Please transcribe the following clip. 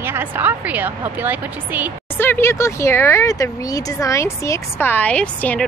Has to offer you. Hope you like what you see. This is our vehicle here, the redesigned CX-5, standard.